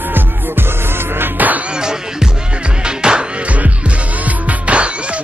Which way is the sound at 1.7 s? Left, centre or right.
Centre.